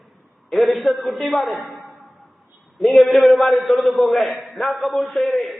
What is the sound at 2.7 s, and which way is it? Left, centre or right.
A man's voice, centre.